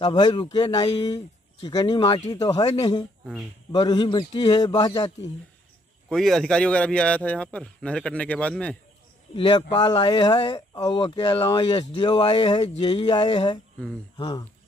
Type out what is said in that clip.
तब है रुके नहीं, चिकनी माटी तो है नहीं, बरूही मिट्टी है, बह जाती है। कोई अधिकारी वगैरह भी आया था यहाँ पर नहर कटने के बाद में? लेखपाल आए हैं और वो के अलावा SDO आए हैं, JE आए हैं। हाँ।